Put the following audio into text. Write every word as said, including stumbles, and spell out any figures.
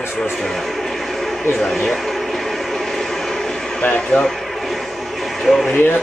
This was for that. He's right here. Back up. Go over here.